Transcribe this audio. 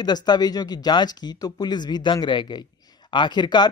दस्तावेजों की जांच की तो पुलिस भी दंग रह गई। आखिरकार।